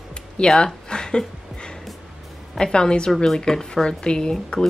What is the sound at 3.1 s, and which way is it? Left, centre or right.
Speech, centre.